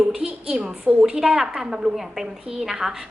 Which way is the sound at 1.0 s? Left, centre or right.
Centre.